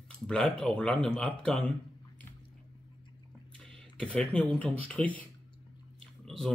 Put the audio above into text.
Bleibt auch lang im Abgang. Gefällt mir unterm Strich so.